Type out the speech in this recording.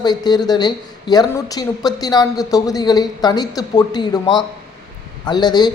தேர்தலில் 234 தொகுதிகளில் தனித்து போட்டியிடுமா அல்லது.